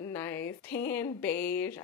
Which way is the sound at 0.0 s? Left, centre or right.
Centre.